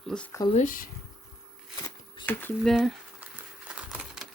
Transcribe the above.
Plus Color. Bu şekilde.